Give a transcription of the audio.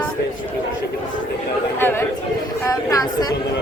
En sürpriz bir şekilde siz tekrardan Evet. Prens'i.